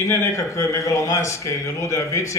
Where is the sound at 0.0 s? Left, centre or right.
Left.